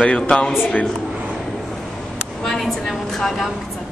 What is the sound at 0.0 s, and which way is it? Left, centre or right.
Speech, centre.